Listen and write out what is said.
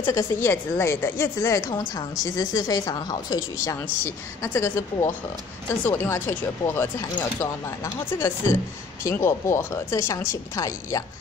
这个是叶子类的，叶子类通常其实是非常好萃取香气。那这个是薄荷，这是我另外萃取的薄荷，这还没有装满。然后这个是苹果薄荷，这香气不太一样。